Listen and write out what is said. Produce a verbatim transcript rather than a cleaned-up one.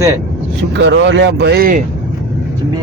શું કરો લ્યા ભાઈ?